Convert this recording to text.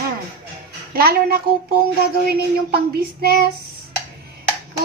Lalo na kung pong gagawin ninyong pang business.